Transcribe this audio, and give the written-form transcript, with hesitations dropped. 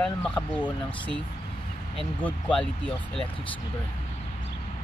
Makabuo ng safe and good quality of electric scooter.